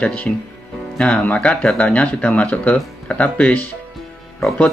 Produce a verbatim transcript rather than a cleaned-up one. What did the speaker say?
Di sini. Nah, maka datanya sudah masuk ke database. Robot.